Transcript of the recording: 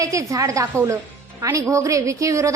झाड दाखवलं आणि घोगरे विखे विरोधात.